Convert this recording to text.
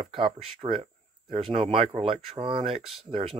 Copper strip. There's no microelectronics. There's